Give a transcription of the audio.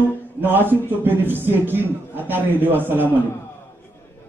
na wasi utso bénéficier trini, hata relewa. Assalamu alaikum.